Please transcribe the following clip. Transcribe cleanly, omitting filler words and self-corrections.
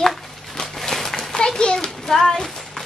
Thank you, guys.